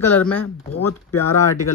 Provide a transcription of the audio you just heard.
Colour में बहुत प्यारा आर्टिकल।